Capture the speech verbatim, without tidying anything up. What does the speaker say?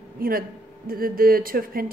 You know, the, the, the Two of Pentacles.